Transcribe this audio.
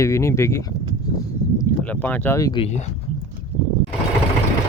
એવી નહીં ભેગી, એટલે 5 આવી ગઈ છે.